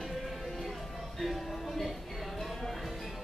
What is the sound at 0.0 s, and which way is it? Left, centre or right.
Music, centre.